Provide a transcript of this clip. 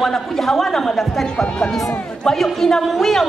Wanakuja hawana madaftari kabisa. Kwa hiyo inamuia.